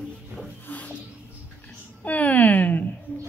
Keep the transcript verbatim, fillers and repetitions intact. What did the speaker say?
Hmm.